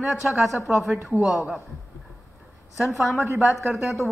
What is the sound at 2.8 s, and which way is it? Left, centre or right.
Speech, centre.